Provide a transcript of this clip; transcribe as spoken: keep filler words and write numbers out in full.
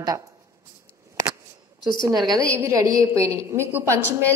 చూస్తున్నారు కదా, ఇవి రెడీ అయిపోయినాయి. మీకు పంచమేలు.